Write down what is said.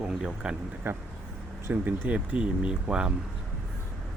องค์เดียวกันนะครับ ซึ่งเป็นเทพที่มีความ